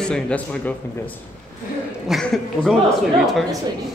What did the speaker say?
Saying that's my girlfriend, guys. We're going this way, retard.